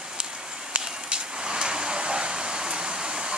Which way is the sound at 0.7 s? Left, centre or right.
Right.